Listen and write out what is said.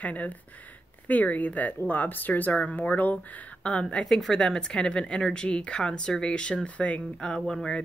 Kind of theory that lobsters are immortal. I think for them it's kind of an energy conservation thing, one way or